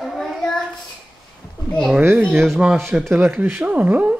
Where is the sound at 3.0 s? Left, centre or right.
Right.